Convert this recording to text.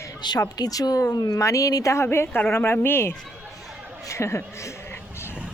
সব কিছু মানিয়ে নিতে হবে, কারণ আমরা মেয়ে।